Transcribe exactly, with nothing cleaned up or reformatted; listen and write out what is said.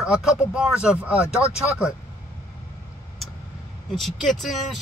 A couple bars of uh, dark chocolate. And she gets in.